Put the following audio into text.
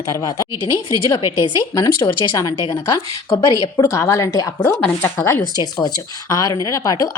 తర్వాత వీటిని ఫ్రిడ్జ్లో పెట్టేసి మనం స్టోర్ చేసామంటే గనక కొబ్బరి ఎప్పుడు కావాలంటే అప్పుడు మనం చక్కగా యూస్ చేసుకోవచ్చు. 6 నెలల పాటు.